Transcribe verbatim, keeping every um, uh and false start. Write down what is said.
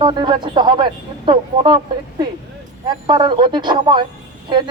নির্বাচিত হবেন, কিন্তু কোনো ব্যক্তি একবারের অধিক সময় সে।